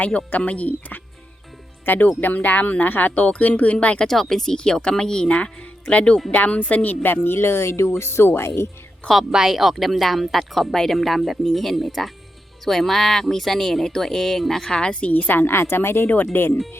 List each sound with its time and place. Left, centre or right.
0.3 s speech: left
4.0 s speech: centre
5.9 s speech: left
7.0 s speech: left
9.3 s speech: centre
15.1 s a woman's voice: left
16.0 s speech: left